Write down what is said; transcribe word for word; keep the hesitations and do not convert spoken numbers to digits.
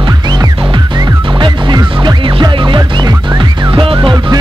M C Scotty J, the M C Turbo D.